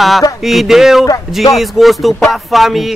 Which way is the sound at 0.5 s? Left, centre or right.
Centre.